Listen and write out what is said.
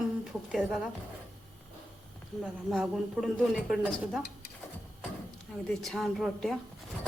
फुगत्यात बघा. बघा, मागून पुढून दोन्हीकडनं सुद्धा अगदी छान रोट्या.